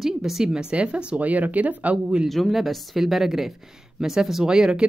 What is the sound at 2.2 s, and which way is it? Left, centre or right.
Speech, centre.